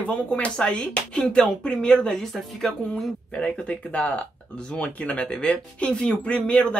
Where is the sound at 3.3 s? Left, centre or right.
Left.